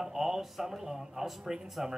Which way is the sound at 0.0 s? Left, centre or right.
Centre.